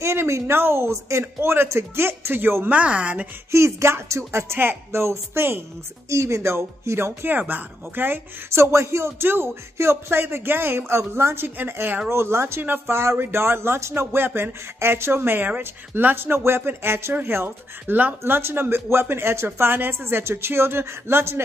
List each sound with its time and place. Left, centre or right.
0.0 s speech: right
2.8 s speech: centre
3.5 s speech: right